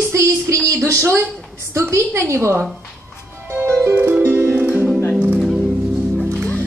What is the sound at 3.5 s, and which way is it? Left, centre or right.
Music, right.